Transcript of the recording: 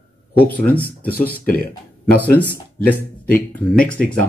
Hope students this is clear. Now students, let's take next example.